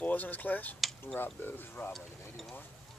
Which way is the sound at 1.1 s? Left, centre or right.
Left.